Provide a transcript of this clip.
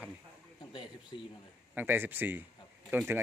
ตั้งแต่ 14 มาเลย ตั้งแต่ 14 จนถึง